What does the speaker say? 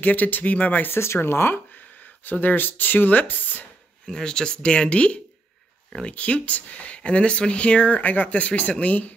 Gifted to me by my sister-in-law. So there's tulips, and there's just Dandee. Really cute. And then this one here, I got this recently.